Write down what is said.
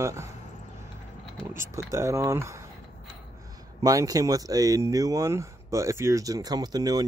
We'll just put that on. Mine came with a new one, but if yours didn't come with a new one,